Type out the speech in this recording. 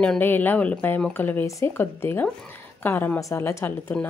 నుండి ఇలా ఉల్లిపాయ ముక్కలు వేసి కొద్దిగా కారం మసాలా చల్లుతున్నాను.